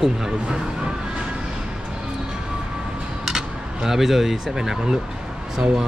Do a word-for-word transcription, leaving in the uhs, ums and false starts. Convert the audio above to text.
Cùng hào hứng. Và bây giờ thì sẽ phải nạp năng lượng sau.